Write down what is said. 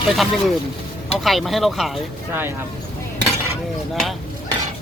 ไปทำอย่างอื่น เอาไข่มาให้เราขาย ใช่ครับ นี่นะ